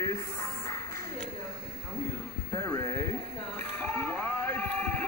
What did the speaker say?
Pere. White.